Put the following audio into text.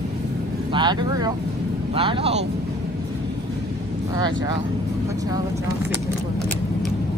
Fire the grill. Fire the hole. All right, y'all. Let y'all see this.